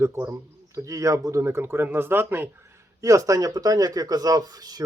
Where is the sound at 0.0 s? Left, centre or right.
Right.